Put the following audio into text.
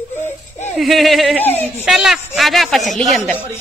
چل آ جا، آپاں چلیے اندر۔